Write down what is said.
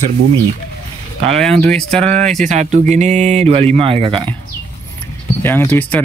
Bumi. Kalau yang twister isi satu gini 25 ya kakak. Yang twister.